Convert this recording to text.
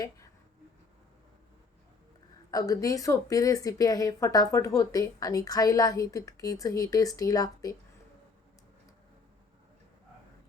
अगदी सोपी रेसिपी आहे, फटाफट होते आणि खायलाही तितकीच ही टेस्टी लागते.